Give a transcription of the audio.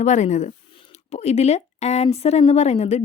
പറയുന്നത്. അപ്പോൾ ഇതിൽ ആൻസർ എന്ന് പറയുന്നത്.